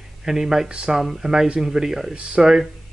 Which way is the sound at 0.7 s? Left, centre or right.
Right.